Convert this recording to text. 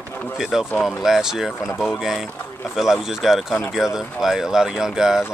We picked up from last year from the bowl game. I feel like we just got to come together, like a lot of young guys.